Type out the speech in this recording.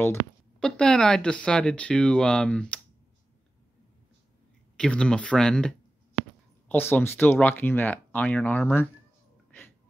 But then I decided to give them a friend. Also, I'm still rocking that iron armor.